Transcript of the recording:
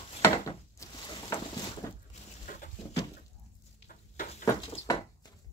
(no speech)